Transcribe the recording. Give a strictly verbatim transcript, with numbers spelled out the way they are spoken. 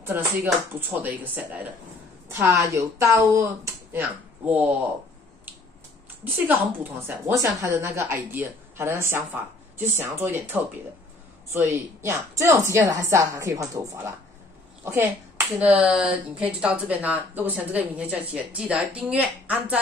真的是一个不错的一个 set 来的。它有到这样，我就是一个很普通的 set。我想他的那个 idea，他的那个想法，就是想要做一点特别的。所以呀，最后惊讶的还是啊，还可以换头发啦。OK，今天的影片就到这边啦。如果喜欢这个影片，就记得订阅、按赞。